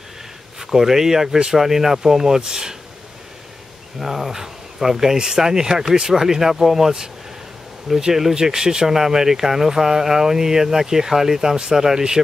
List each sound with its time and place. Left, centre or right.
0.6 s speech: centre
4.0 s speech: centre
8.1 s speech: centre